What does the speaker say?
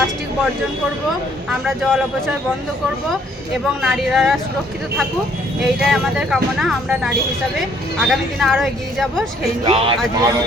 Plastic বর্জন করব, আমরা জল অপচয় বন্ধ করব এবং নারীরা সুরক্ষিত থাকুক, এইটাই আমাদের কামনা। আমরা নারী হিসাবে আগামী দিনে আরও এগিয়ে যাব, সেই নিয়ে আজকে।